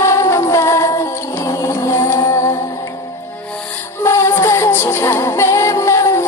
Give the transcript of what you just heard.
Membaginya. Maafkan jika memang.